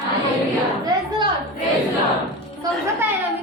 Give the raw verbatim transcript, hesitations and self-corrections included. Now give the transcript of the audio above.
Praise the Lord. समजत आहे ना?